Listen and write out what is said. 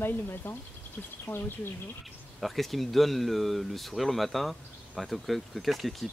Le matin, qu'est-ce qui te rend heureux tous les jours? Alors qu'est-ce qui me donne le sourire le matin? Enfin, qu'est-ce qui